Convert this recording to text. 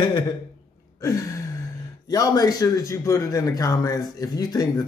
Y'all make sure that you put it in the comments if you think that